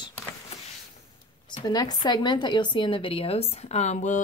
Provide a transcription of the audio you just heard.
So the next segment that you'll see in the videos will